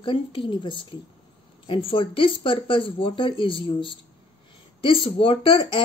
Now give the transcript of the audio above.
Continuously, and for this purpose water is used. This water